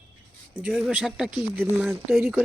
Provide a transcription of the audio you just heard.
জৈব সারটা কি তৈরি করে।